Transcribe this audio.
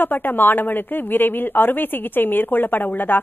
மாணவனுக்கு விரைவில் அறுவை சிகிச்சை மேற்கொள்ளப்பட உள்ளதாக.